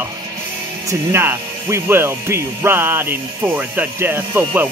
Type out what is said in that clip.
Tonight we will be riding for the devil. Well,